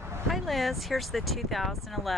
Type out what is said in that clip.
Hi Liz, here's the 2011